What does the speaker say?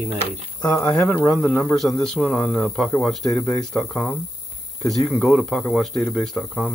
Made. I haven't run the numbers on this one on pocketwatchdatabase.com, because you can go to pocketwatchdatabase.com